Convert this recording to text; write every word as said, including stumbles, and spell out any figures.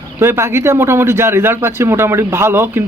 তো এই পাখিটা মোটামুটি যা রেজাল্ট পাচ্ছি মোটামুটি ভালো, কিন্তু।